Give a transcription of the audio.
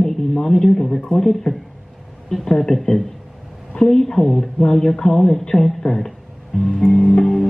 May be monitored or recorded for purposes. Please hold while your call is transferred.